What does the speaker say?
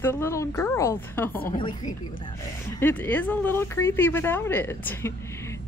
The little girl, though. It's really creepy without it. It is a little creepy without it.